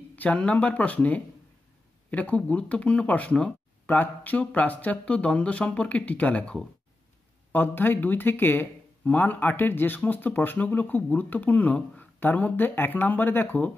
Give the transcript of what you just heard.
4 নম্বর প্রশ্নে, এটা খুব গুরুত্বপূর্ণ প্রশ্ন, প্রাচ্য পাশ্চাত্য দ্বন্দ্ব সম্পর্কে টিকা লেখো। অধ্যায় 2 থেকে মান 8-এর যে সমস্ত প্রশ্নগুলো খুব গুরুত্বপূর্ণ তার মধ্যে 1 নম্বরে দেখো।